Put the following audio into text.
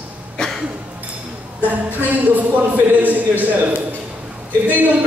That kind of confidence in yourself. If they don't